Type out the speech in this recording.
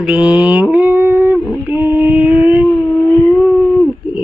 แดง หมูแดง